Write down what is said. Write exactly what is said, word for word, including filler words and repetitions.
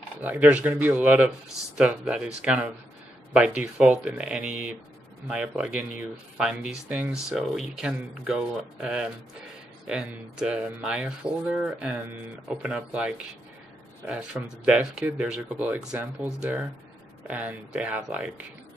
Like there's gonna be a lot of stuff that is kind of by default in any Maya plugin you find these things, so you can go um, in the Maya folder and open up like uh, from the dev kit. There's a couple of examples there, and they have like